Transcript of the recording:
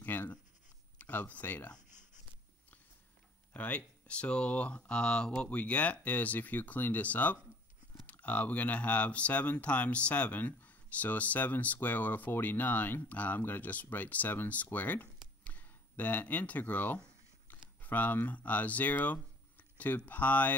of theta. All right, so what we get is, if you clean this up, we're going to have 7 times 7, so 7 squared over 49. I'm going to just write 7 squared. The integral from 0 to pi.